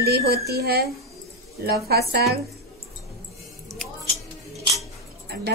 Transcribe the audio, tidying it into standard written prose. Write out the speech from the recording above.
होती है लफा साग।